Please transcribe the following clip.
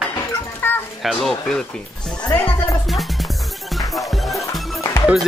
Hello, Philippines. Aray, nasa labas na. Who's